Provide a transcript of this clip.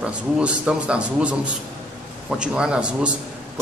Para as ruas, estamos nas ruas, vamos continuar nas ruas.